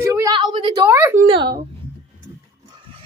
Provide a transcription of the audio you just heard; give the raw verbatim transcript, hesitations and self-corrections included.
Should we not open the door? No.